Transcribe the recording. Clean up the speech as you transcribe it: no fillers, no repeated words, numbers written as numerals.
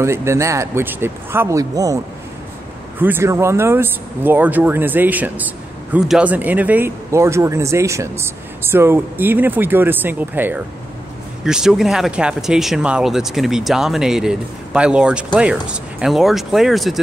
Than that, which they probably won't, who's going to run those? Large organizations. Who doesn't innovate? Large organizations. So even if we go to single payer, you're still going to have a capitation model that's going to be dominated by large players. And large players at